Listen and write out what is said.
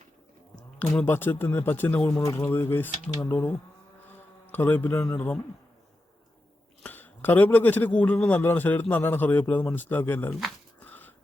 നമ്മൾ പച്ചന്നെ കുരുമുളക് ഇടുന്നത് ഗൈസ്, കണ്ടോളൂ. കറിവേപ്പില ഇടണം. കറിവേപ്പിലൊക്കെ ഇച്ചിരി കൂടുതൽ നല്ലതാണ്, ശരീരത്തിന് നല്ലതാണ് കറിവേപ്പില, അത് മനസ്സിലാക്കുക എല്ലാവരും.